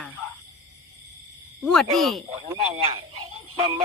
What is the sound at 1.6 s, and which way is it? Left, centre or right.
Speech, centre.